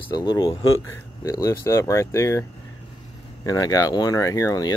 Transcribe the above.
Just a little hook that lifts up right there. And I got one right here on the